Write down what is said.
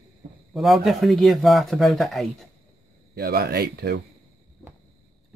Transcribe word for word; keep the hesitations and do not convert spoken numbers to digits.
But I'll definitely give that about an eight. Yeah, about an eight too.